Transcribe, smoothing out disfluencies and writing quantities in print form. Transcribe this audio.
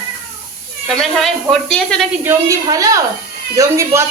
তোমরা সবাই ভোট দিয়েছো নাকি? জঙ্গি ভালো, জঙ্গি।